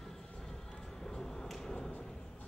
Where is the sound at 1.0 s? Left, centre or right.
Centre.